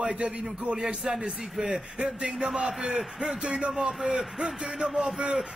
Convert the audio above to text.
دەبینم گۆڵ یەکسان نزیک بێ، هێندەی نەمابێ، هێندەی نەمابێ، هێندەی نەمابێ.